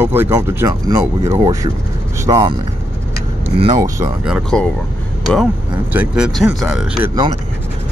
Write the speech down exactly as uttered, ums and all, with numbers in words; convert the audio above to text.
Snowflake off the jump. No, we get a horseshoe. Starman. No, sir. Got a clover. Well, take the tense out of the shit, don't it?